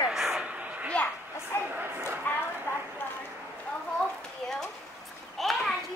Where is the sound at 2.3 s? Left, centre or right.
Left.